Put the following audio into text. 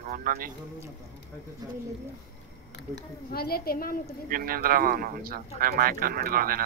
हुन्न नि। निन्द्रामा हुनुहुन्छ, खै माइक अनम्युट गर्दैन।